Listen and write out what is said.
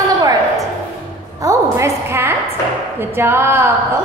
On the board. Oh, where's cat? Good job.